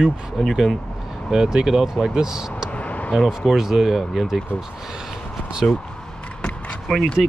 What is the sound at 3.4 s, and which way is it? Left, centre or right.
Speech, centre.